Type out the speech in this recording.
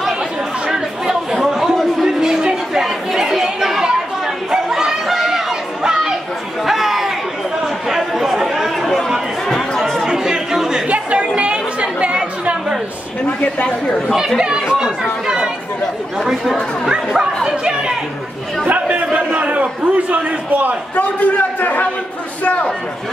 Get their names and badge numbers. Let me get back here. Get badge numbers, guys! We're prosecuting! That man better not have a bruise on his body. Don't do that to Helen Purcell.